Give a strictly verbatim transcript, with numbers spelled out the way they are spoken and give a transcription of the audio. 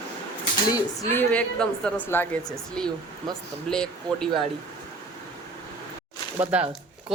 Slew slew એકદમ સરસ લાગે છે. સ્લીવ મસ્ત બ્લેક કોડીવાળી બધા.